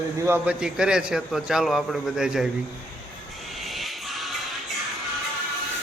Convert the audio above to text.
દીવાબત્તી કરે છે, તો ચાલો આપણે બધા જઈએ.